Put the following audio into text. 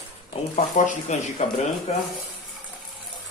Um pacote de canjica branca.